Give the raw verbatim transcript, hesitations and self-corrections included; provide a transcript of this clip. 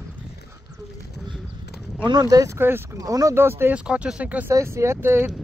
Uno, dos, tres, uno, dos, tres, cuatro, cinco, seis, siete.